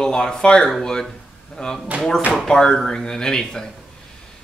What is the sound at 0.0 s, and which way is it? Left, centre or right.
Speech, centre.